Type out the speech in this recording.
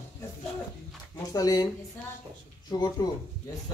Mursalin, Shubho 2.